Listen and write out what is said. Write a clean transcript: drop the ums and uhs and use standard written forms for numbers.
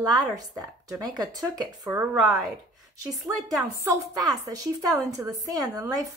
Ladder step. Jamaica took it for a ride. She slid down so fast that she fell into the sand and lay.